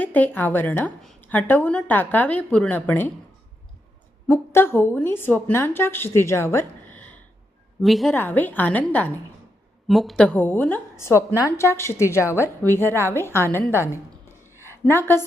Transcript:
ते आवरण हटवून टाकावे पूर्णपणे. मुक्त होऊनी स्वप्नांच्या क्षितिजावर विहरावे आनंदाने. मुक्त होऊन स्वप्नांच्या क्षितिजावर विहरावे आनंदाने. ना.